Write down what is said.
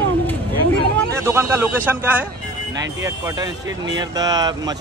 ये दुकान का लोकेशन क्या है? 98 Cotton Street near the.